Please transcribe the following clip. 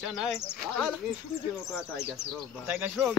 Chanae. Ai, ni shuki ko tai gasro ba. Tai gasro.